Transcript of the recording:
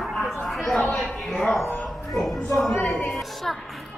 시작.